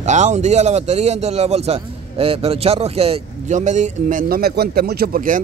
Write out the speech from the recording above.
Ah, un día la batería, un día la bolsa. Pero charros, que yo no me cuente mucho porque ya